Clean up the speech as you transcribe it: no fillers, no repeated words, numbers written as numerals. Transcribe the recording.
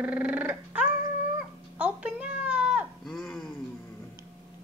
Open up.